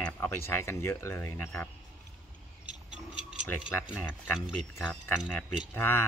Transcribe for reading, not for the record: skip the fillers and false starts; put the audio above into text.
บเอาไปใช้กันเยอะเลยนะครับ เหล็กรัดแหนบกันบิดครับกันแหนบบิดถ้า